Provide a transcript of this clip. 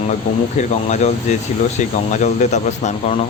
গোমুখের গঙ্গা জল যে ছিল সেই গঙ্গা জল দিয়ে তারপর স্নান করানো।